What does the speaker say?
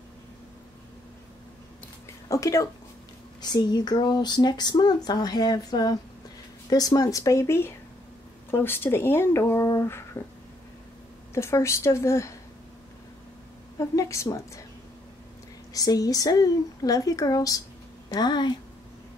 Okie doke. See you girls next month. I'll have this month's baby close to the end or the first of next month. See you soon. Love you girls. Bye.